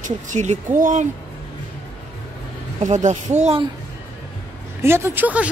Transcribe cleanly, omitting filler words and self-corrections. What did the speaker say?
Телеком, Водафон. Я тут что хожу?